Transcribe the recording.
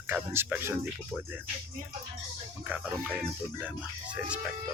Cabin inspection, di po pwede. Magkakaroon kayo ng problema sa inspector.